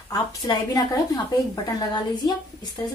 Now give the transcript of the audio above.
आप सिलाई भी ना करें तो यहाँ पे एक बटन लगा लीजिए, आप इस तरह से।